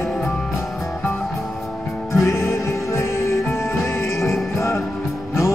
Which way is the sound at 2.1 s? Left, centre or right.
Left.